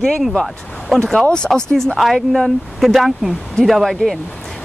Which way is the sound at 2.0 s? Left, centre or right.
Centre.